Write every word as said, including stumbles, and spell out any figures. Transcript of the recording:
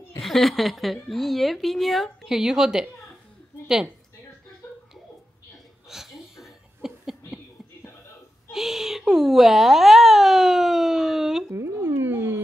Yeah, Pino. Here, you hold it. Then. Wow. Mm.